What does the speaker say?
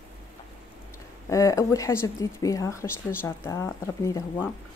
أول حاجة بديت بها خرجت لل jardin، ضربني الهواء.